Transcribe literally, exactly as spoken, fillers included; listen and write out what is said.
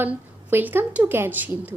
Welcome to Gyan Sindhu.